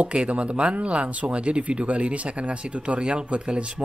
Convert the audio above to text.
Oke teman-teman, langsung aja di video kali ini saya akan ngasih tutorial buat kalian semua.